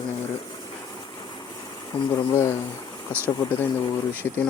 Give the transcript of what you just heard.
இவர் ரொம்ப ரொம்ப கஷ்டப்பட்டு தான் இந்த ஒவ்வொரு விஷயத்தையும்.